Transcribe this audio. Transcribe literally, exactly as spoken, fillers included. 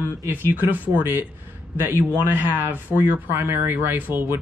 If you can afford it, that you want to have for your primary rifle would